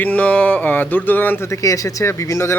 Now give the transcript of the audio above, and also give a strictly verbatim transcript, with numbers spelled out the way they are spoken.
বিভিন্ন দূর দূরান্ত থেকে এসেছে, বিভিন্ন জেলা।